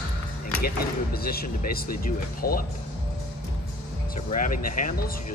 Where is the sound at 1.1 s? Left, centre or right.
Left.